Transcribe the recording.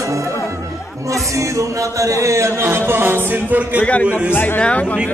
No ha sido una tarea nada fácil porque We got enough light now.